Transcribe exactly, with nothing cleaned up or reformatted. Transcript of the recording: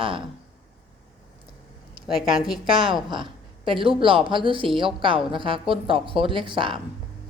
รายการที่เก้าค่ะ เป็นรูปหล่อพระฤาษีเก่าๆนะคะ ก้นต่อโค้ดเลขสาม